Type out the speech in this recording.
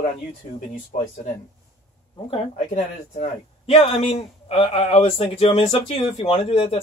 On YouTube and you splice it in. Okay. I can edit it tonight. Yeah, I mean, I was thinking too. I mean, it's up to you if you want to do that. That's